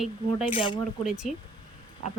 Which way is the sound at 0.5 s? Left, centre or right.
Left.